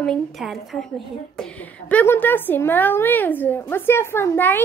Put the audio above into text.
Comentário, tá? Perguntou assim: Maria Luísa, você é fã da